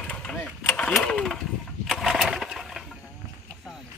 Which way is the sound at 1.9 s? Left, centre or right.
Centre.